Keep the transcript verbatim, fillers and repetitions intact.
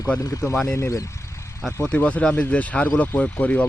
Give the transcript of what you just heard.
কদিন কিন্তু মানিয়ে নেবেন। আর প্রতি বছরে আমি যে সারগুলো প্রয়োগ করি।